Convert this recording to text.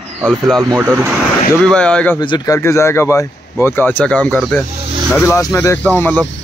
अल फिलहाल मोटर जो भी भाई आएगा विजिट करके जाएगा भाई, बहुत का अच्छा काम करते हैं। मैं भी लास्ट में देखता हूँ मतलब।